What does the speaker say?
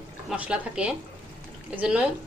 মশলা থাকে, এজন্য।